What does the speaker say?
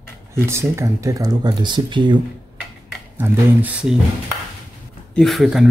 heatsink and take a look at the CPU and then see if we can